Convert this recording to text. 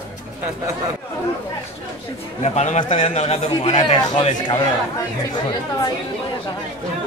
La paloma está mirando al gato como ahora te jodes, cabrón. Yo estaba ahí, no podía cagar.